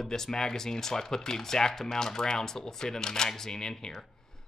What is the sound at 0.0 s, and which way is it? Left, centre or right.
Speech, centre.